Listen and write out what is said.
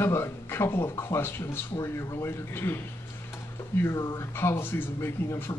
Have a couple of questions for you related to your policies of making information.